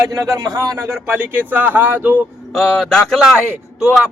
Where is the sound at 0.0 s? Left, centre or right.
Right.